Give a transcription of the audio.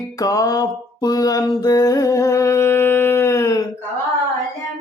காப்பு அந்த. காலம்.